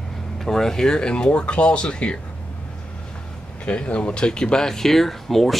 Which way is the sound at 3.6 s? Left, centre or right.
Left.